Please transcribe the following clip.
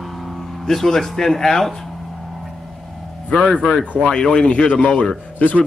This will extend out. Very, very quiet. You don't even hear the motor. This would